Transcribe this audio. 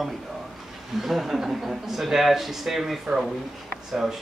Dog. So Dad, she stayed with me for a week, so.